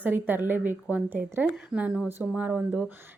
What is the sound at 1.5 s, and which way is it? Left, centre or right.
Speech, centre.